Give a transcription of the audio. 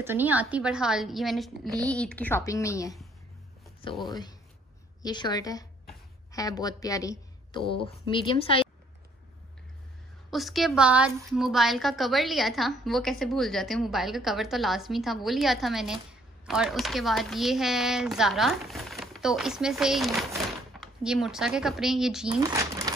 तो नहीं आती, बट हाल ये मैंने ली ईद की शॉपिंग में ही है। तो ये शर्ट है बहुत प्यारी, तो मीडियम साइज। उसके बाद मोबाइल का कवर लिया था, वो कैसे भूल जाते हैं, मोबाइल का कवर तो लाजमी था, वो लिया था मैंने। और उसके बाद ये है ज़ारा, तो इसमें से ये मुर्तज़ा के कपड़े, ये जीन्स।